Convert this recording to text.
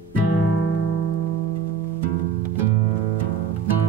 (no speech)